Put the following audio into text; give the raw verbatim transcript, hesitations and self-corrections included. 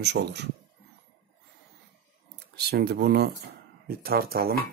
Olur. Şimdi bunu bir tartalım.